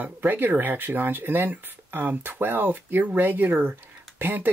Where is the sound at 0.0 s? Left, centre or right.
Right.